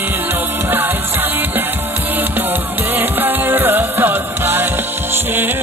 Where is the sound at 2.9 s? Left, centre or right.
Right.